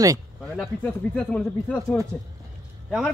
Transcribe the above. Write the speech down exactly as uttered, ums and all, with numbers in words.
নেই। না, পিছিয়ে যাচ্ছে, পিছিয়ে যাচ্ছে মনে হচ্ছে, পিছিয়ে যাচ্ছে মনে হচ্ছে। আমার।